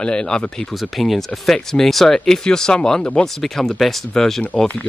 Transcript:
and letting other people's opinions affect me. So if you're someone that wants to become the best version of